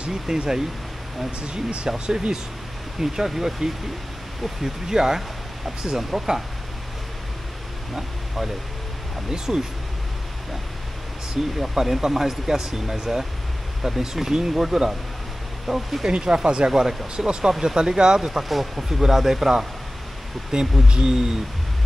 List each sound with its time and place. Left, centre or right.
0.1 s speech: centre
1.4 s speech: right; by 6.4 s centre
9.3 s speech: centre
11.5 s speech: centre
16.1 s speech: right
16.7 s speech: centre
18.4 s speech: centre
20.5 s speech: centre